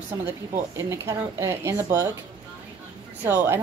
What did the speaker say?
Some of the people in the book. So I